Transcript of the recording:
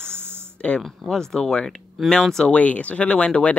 what's the word, melts away, especially when the weather